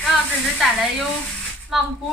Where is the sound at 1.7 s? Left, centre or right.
Centre.